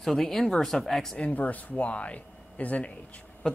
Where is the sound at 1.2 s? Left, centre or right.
Left.